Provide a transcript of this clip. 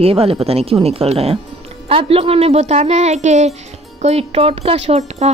ये वाले पता नहीं क्यों निकल रहे हैं। आप लोगों ने बताना है कि कोई टोटका शोटका।